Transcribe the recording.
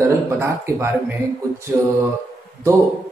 तरल पदार्थ के बारे में कुछ दो।